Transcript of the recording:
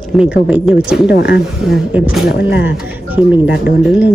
Mình không phải điều chỉnh đồ ăn. Em xin lỗi là khi mình đặt đồ nướng lên.